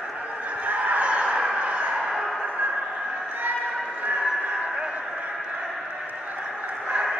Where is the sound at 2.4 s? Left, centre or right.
Right.